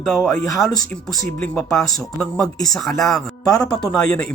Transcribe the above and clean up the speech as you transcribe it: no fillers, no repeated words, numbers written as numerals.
Daw ay halos imposibleng mapasok ng mag-isa ka lang. Para patunayan na